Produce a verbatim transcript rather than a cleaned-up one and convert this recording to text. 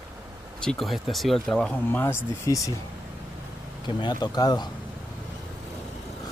Chicos, este ha sido el trabajo más difícil que me ha tocado.